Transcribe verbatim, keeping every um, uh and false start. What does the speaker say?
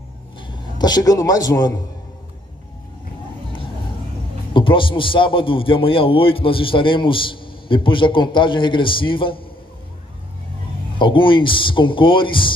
Está chegando mais um ano. No próximo sábado, de amanhã às oito, nós estaremos, depois da contagem regressiva, alguns com cores.